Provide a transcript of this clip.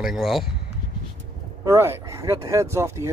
Running well. All right, I got the heads off the